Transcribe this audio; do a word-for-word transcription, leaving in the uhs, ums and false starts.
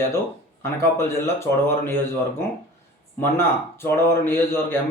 యాదవ్, అనకాపల్లి జిల్లా చోడవరం నియోజకవర్గం. మొన్న చోడవరం నియోజకవర్గ.